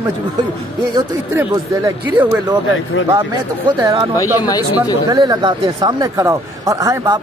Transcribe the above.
मजबूरी, ये तो इतने बुज़दिल है, गिरे हुए लोग हैं। मैं तो खुद हैरान होता हूँ, दुश्मन को गले लगाते हैं, सामने खड़ा हो और आए आप।